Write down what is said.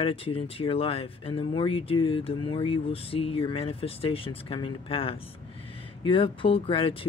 Gratitude into your life, and the more you do, the more you will see your manifestations coming to pass. You have pulled gratitude.